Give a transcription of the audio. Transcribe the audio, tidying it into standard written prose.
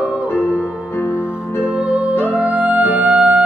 (no speech)